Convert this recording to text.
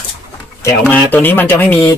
แกะออกมาตัวนี้มันจะไม่มี